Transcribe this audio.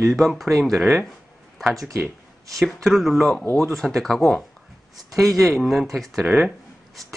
1번 프레임들을 단축키 Shift를 눌러 모두 선택하고 스테이지에 있는 텍스트를.